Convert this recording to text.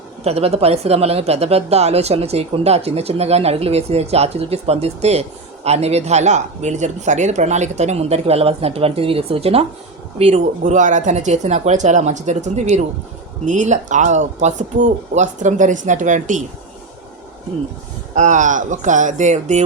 పెద్ద పెద్ద పరిశ్రమలను, పెద్ద పెద్ద ఆలోచనలు చేయకుండా చిన్న చిన్నగానే అడుగులు వేసి ఆచితూచి స్పందిస్తే అన్ని విధాలా వీళ్ళు జరుగుతుంది. సరైన ప్రణాళికతోనే ముందరికి వెళ్ళవలసినటువంటి వీరి సూచన. వీరు గురు ఆరాధన చేసినా కూడా చాలా మంచి జరుగుతుంది. వీరు పసుపు వస్త్రం ధరించినటువంటి ఒక.